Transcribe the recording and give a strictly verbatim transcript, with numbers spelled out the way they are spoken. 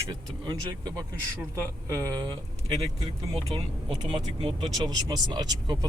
Keşfettim. Öncelikle bakın şurada e, elektrikli motorun otomatik modda çalışmasını açıp.